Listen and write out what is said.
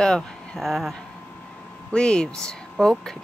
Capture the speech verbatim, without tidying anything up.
So, uh, leaves, oak.